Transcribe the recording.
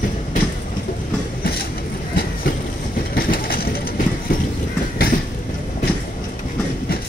(no speech)